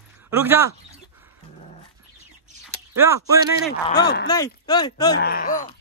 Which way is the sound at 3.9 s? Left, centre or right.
Left.